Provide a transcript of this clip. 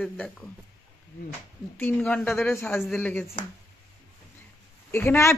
দেখো 3 ঘন্টা ধরে সাজতে লেগেছে। এখানে আয়।